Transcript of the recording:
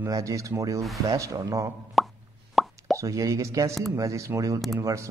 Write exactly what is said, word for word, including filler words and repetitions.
Magisk module flashed or not. So here you guys can see Magisk module inverse.